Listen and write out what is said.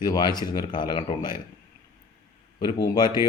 ഇത് വായിച്ചിരുന്നൊരു കാലഘട്ടം ഉണ്ടായിരുന്നു. ഒരു പൂമ്പാറ്റയോ.